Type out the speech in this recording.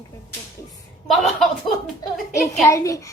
বাবা, অত এখানে।